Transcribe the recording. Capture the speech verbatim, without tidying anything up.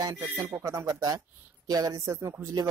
Infection को खत्म करता है कि अगर जैसे उसमें खुजली।